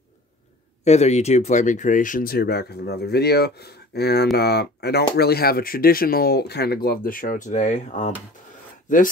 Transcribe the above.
Hey there YouTube, Flaming Creations here back with another video, and I don't really have a traditional kind of glove to show today. This